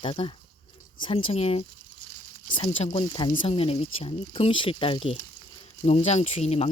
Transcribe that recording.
다가 산청군 단성면에 위치한 금실딸기 농장 주인이.